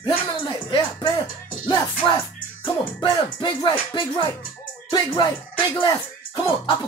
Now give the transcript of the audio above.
Hit him in the leg. Yeah, bam. Left, left. Come on, bam. Big right, big right. Big right, big left. Come on, upper.